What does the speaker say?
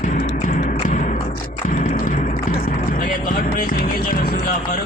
అలాగే third prize reveal చేయవలసిందిగా ఫరూక్.